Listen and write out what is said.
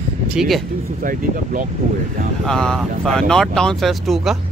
ठीक है, सोसाइटी का ब्लॉक 2 है, north town phase 2 का।